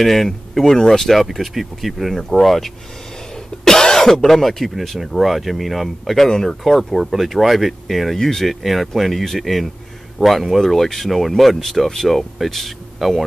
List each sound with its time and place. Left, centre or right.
0.0 s speech: centre
2.1 s speech: centre